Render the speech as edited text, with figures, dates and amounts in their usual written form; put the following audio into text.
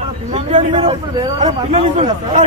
ఇంకేంటి మీరు? అరే పిల్లలు.